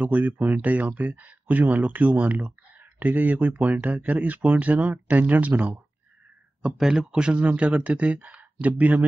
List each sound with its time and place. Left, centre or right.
0.0 s speech: right
6.8 s speech: centre; by 9.0 s right